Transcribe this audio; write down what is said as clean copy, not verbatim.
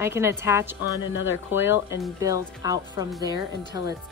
I can attach on another coil and build out from there until it's